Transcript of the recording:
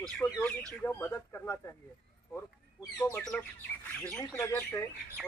उसको जो भी चीज़ है मदद करना चाहिए और उसको मतलब घृणित नज़र से।